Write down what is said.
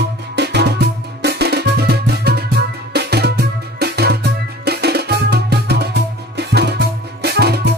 (no speech)